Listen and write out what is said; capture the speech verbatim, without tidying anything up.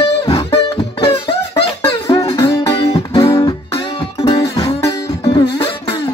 (no speech)